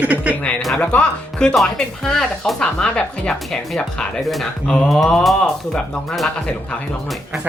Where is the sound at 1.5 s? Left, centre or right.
Centre.